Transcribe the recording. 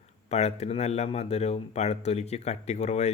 പഴത്തിന് നല്ല മധുരവും പഴത്തൊലിക്ക് കട്ടി കുറവായിരിക്കും.